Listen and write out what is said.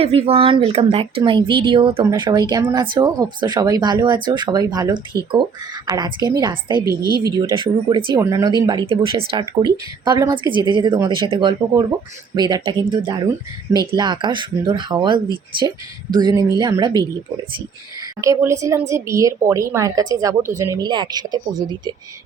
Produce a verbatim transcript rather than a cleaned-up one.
Everyone, welcome back to my video. তোমরা সবাই কেমন আছো? হোপসো সবাই ভালো আছো, সবাই ভালো থেকো। আর আজকে আমি রাস্তায় বেরিয়েই ভিডিওটা শুরু করেছি। অন্যান্য দিন বাড়িতে বসে স্টার্ট করি, ভাবলাম আজকে যেতে যেতে তোমাদের সাথে গল্প করব। ওয়েদারটা কিন্তু দারুণ, মেঘলা আকাশ, সুন্দর হাওয়া দিচ্ছে। দুজনে মিলে আমরা বেরিয়ে পড়েছি। মাকে বলেছিলাম যে বিয়ের পরেই মায়ের কাছে যাব দুজনে মিলে একসাথে পুজো দিতে।